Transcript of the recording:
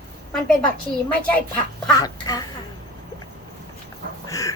มันเป็นผักชีไม่ใช่ผักผักค่ะ